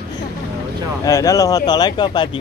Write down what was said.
Dab laug ho tos laib koj pais tim.